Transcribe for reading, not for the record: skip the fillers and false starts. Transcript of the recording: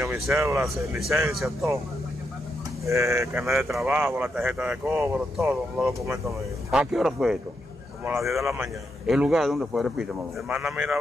Mi cédula, licencia, todo. Carnet de trabajo, la tarjeta de cobro, todo, los documentos míos. ¿A qué hora fue esto? Como a las 10 de la mañana. ¿El lugar dónde fue? Repítemelo. Hermana Mira.